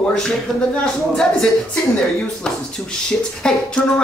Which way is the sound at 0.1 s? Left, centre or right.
Centre.